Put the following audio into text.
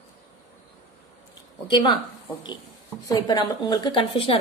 ஓகேவா? Okay. So இப்போ நம்ம உங்களுக்கு கன்ஃபியூஷனா.